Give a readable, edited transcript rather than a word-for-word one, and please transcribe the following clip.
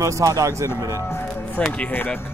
Most hot dogs in a minute. Frankie Hejduk.